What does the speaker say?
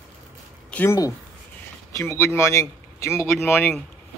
Chimbu, Chimbu, good morning. Chimbu, good morning.